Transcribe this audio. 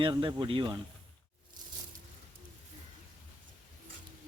പൊടിയുമാണ്.